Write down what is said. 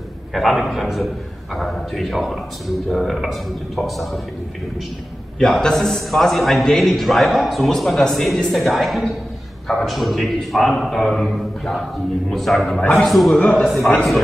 Keramikbremse, aber natürlich auch eine absolute, absolute Top-Sache für die Rennstrecke. Ja, das ist quasi ein Daily Driver, so muss man das sehen. Ist der geeignet? Kann man schon täglich fahren. Ja, die muss sagen, die meisten. Habe ich so gehört, dass der Fahrzeuge.